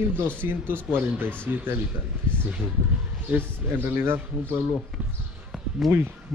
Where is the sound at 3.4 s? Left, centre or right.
Right.